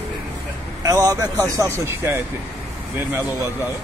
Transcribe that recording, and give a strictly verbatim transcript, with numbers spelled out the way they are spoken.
Əlavə kassasiya şikayəti verməli olacağıq.